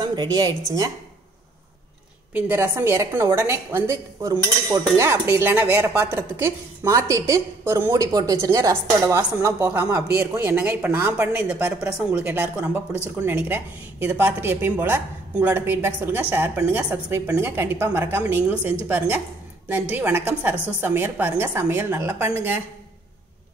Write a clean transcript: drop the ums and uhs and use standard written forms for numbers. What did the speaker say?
Ready ஆயிடுச்சுங்க. இப்போ இந்த ரசம் இறக்குன உடனே வந்து ஒரு மூடி போட்டுருங்க. அப்படி இல்லைன்னா வேறு பாத்திரத்துக்கு மாற்றிட்டு ஒரு மூடி போட்டு வச்சுருங்க. ரசத்தோட வாசம்லாம் போகாமல் அப்படியே இருக்கும். என்னங்க இப்போ நான் பண்ண இந்த பருப்பு ரசம் உங்களுக்கு எல்லாருக்கும் ரொம்ப பிடிச்சிருக்குன்னு நினைக்கிறேன். இதை பார்த்துட்டு எப்பயும் போல் உங்களோட ஃபீட்பேக் சொல்லுங்கள், ஷேர் பண்ணுங்கள், சப்ஸ்கிரைப் பண்ணுங்கள். கண்டிப்பாக மறக்காமல் நீங்களும் செஞ்சு பாருங்கள். நன்றி, வணக்கம். சரசு சமையல் பாருங்கள், சமையல் நல்லா பண்ணுங்கள்.